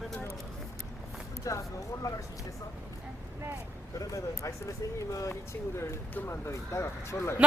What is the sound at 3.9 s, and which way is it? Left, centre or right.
Speech, left.